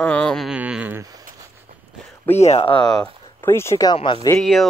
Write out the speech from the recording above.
But yeah, please check out my video.